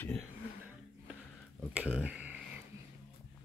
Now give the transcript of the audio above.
Okay.